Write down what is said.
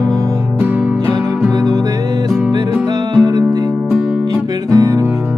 Ya no puedo despertarte y perderme.